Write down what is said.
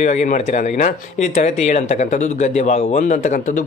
ಇವಾಗ ಏನು ಮಾಡ್ತೀರಾ ಅಂದ್ರೆ ಇಲ್ಲಿ ತರಗತಿ 7 ಅಂತಕ್ಕಂಥದ್ದು ಗದ್ಯ ಭಾಗ 1 ಅಂತಕ್ಕಂಥದ್ದು.